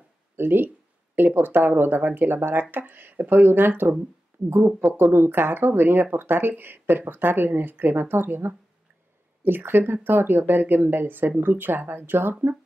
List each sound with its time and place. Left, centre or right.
0.4 s speech: right